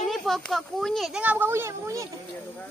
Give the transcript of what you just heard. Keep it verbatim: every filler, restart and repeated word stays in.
Ini pokok kunyit. Tengok pokok kunyit, kunyit.